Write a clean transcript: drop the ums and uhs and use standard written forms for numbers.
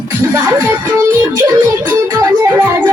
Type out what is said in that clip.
बात तू मीठी मीठी बोले।